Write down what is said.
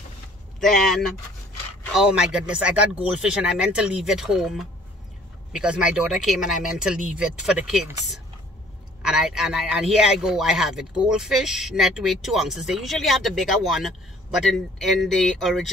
Then, oh my goodness, I got goldfish and I meant to leave it home because my daughter came and I meant to leave it for the kids. And here I go, I have it. Goldfish, net weight 2 ounces. They usually have the bigger one, but in the original.